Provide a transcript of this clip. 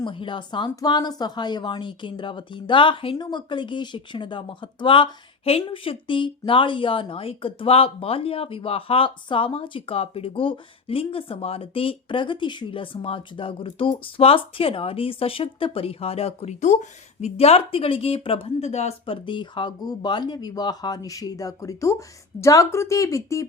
ಮಹಿಳಾ ಸಾಂತ್ವನ ಸಹಾಯವಾಣಿ ಕೇಂದ್ರ ವತಿಯಿಂದ ಹೆಣ್ಣು ಮಕ್ಕಳಿಗೆ ಶಿಕ್ಷಣದ ಮಹತ್ವ, ಹೆಣ್ಣು ಶಕ್ತಿ, ನಾಳೆಯ ನಾಯಕತ್ವ, ಬಾಲ್ಯ ವಿವಾಹ, ಸಾಮಾಜಿಕ ಪಿಡುಗು, ಲಿಂಗ ಸಮಾನತೆ, ಪ್ರಗತಿಶೀಲ ಸಮಾಜದ ಗುರುತು, ಸ್ವಾಸ್ಥ್ಯ ನಾರಿ ಸಶಕ್ತ ಪರಿಹಾರ ಕುರಿತು ವಿದ್ಯಾರ್ಥಿಗಳಿಗೆ ಪ್ರಬಂಧದ ಸ್ಪರ್ಧೆ ಹಾಗೂ ಬಾಲ್ಯ ವಿವಾಹ ನಿಷೇಧ ಕುರಿತು ಜಾಗೃತಿ ಭಿತ್ತಿ.